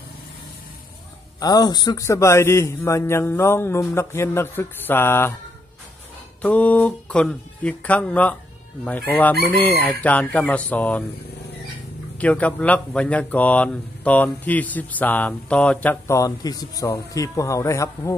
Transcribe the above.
ເອົາ ສຸກສະບາຍດີມາຍັງນ້ອງໜຸ່ມນັກຮຽນນັກສຶກສາທຸກຄົນອີກຄັ້ງເນາະ. ໝາຍຄວາມວ່າມື້ນີ້ອາຈານຈະມາສອນກ່ຽວກັບຫຼັກໄວຍາກອນຕອນທີ 13 ຕໍ່ຈາກຕອນທີ 12 ທີ່ພວກເຮົາໄດ້ຮັບຮູ້.